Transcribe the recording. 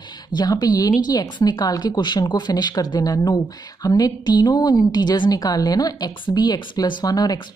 यहाँ पे ये नहीं कि x निकाल के क्वेश्चन को फिनिश कर देना, नो, हमने तीनों इंटीजर्स निकालने हैं ना, x भी, x plus 1 और x।